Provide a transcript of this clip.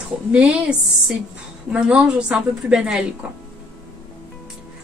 Trop. Mais c'est maintenant, c'est un peu plus banal, quoi.